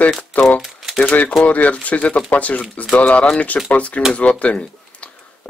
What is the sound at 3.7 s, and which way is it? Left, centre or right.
Speech, left.